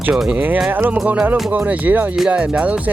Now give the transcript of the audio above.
ကျော်ရင်ဟဲ့အဲ့လိုမခုံနဲ့အဲ့လိုမခုံနဲ့ရေးတော့ရေးထားရဲ့အများဆုံး။